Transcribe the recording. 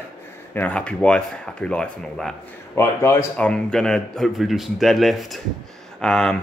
You know, happy wife, happy life and all that. Right, guys, I'm gonna hopefully do some deadlift.